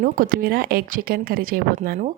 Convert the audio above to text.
కొత్తిమీర egg chicken curry చేయబోతున్నాను.